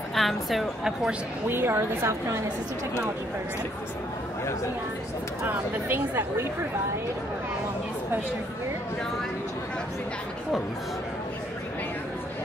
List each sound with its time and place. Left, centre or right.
0.1 s a woman's voice: centre
1.5 s speech: right
5.4 s speech: right